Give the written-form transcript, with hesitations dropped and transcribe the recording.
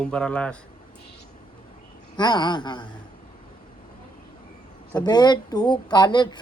परालास. हां. अबे तू कालेज.